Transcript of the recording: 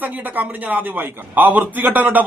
സംഘിയുടെ comment ഞാൻ ആദ്യം വായിക്കാം. ആ വൃത്തികെട്ടവരുടെ.